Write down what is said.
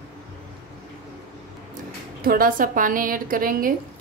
थोड़ा सा पानी ऐड करेंगे।